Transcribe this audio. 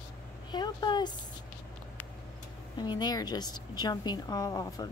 Help us. I mean, they are just jumping all off of